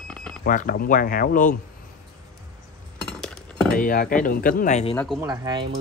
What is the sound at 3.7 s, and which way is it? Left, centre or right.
Speech, left.